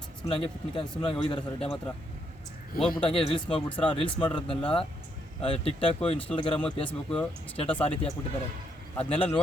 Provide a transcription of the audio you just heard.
ಸುಮ್ಮನೆ ಹಂಗೆ ಪಿಕ್ನಿಕ್ ಸುಮ್ಮನೆ ಹಂಗೆ ಹೋಗಿದ್ದಾರೆ ಸರ್. ಡ್ಯಾಮ್ ಹತ್ರ ಹೋಗ್ಬಿಟ್ಟು ಹಂಗೆ ರೀಲ್ಸ್ ಮಾಡ್ಬಿಟ್ಟು ಸರ್. ಆ reels ಮಾಡಿರೋದನ್ನೆಲ್ಲ tick talk, Instagram, Facebook status ಆ ರೀತಿ ಹಾಕ್ಬಿಟ್ಟಿದ್ದಾರೆ. ಅದನ್ನೆಲ್ಲ ನೋಡಿ.